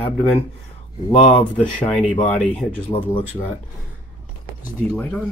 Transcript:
Abdomen. Love the shiny body. I just love the looks of that. Is the light on?